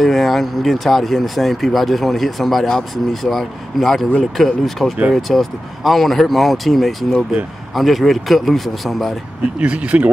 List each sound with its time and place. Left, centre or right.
0.0 s speech: centre
9.6 s speech: centre